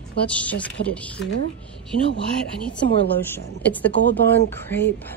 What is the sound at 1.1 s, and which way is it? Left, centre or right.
Speech, left.